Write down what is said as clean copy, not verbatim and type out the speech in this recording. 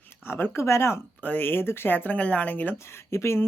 അവൾക്ക് വരാം, ഏത് ക്ഷേത്രങ്ങളിലാണെങ്കിലും. ഇപ്പം.